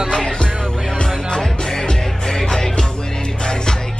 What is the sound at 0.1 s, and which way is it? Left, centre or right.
Music, left.